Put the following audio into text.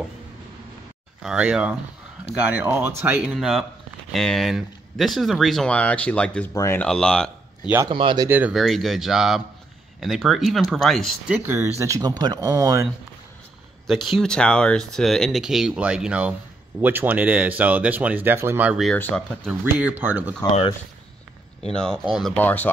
All right, y'all, I got it all tightening up, and this is the reason why I actually like this brand a lot. Yakima, they did a very good job, and they even provided stickers that you can put on the Q towers to indicate, like, you know, which one it is. So this one is definitely my rear, so I put the rear part of the car, you know, on the bar. So